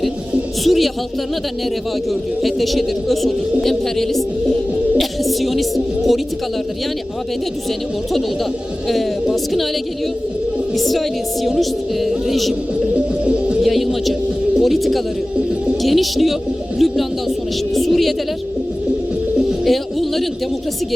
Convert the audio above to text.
Suriye halklarına da ne reva gördüğü HTŞ'dir, ÖSO'dur, emperyalist, Siyonist politikalardır. Yani ABD düzeni Orta Doğu'da baskın hale geliyor. İsrail'in Siyonist rejimi yayılmacı politikaları genişliyor. Lübnan'dan sonra şimdi Suriye'deler. Onların demokrasi